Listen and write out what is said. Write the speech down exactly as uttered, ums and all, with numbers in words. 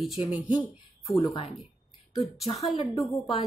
बगीचे में ही फूल उगाएंगे। तो जहां लड्डू गोपाल।